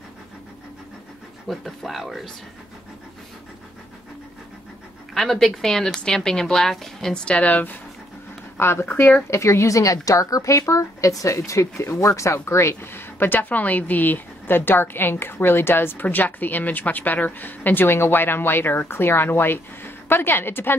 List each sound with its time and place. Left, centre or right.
1.5 s a woman's voice: centre
5.1 s a woman's voice: centre
7.2 s a woman's voice: left
8.5 s a woman's voice: left
9.3 s a woman's voice: left